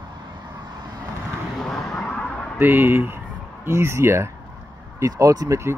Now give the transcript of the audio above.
The easier it ultimately